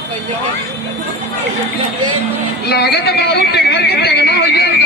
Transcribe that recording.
लागत बाबू टेंगर के टेंगना हो गया।